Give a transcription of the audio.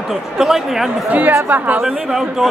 They're like Neanderthals. Do you have a house? They live outdoors.